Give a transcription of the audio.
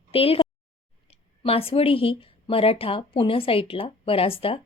तेल मासवडी ही मराठा पुण्या साईडला बऱ्याचदा.